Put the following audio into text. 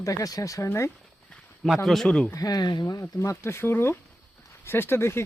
দেখা শেষ হয় নাই, মাত্র শুরু। হ্যাঁ, মাত্র শুরু, শেষটা দেখি।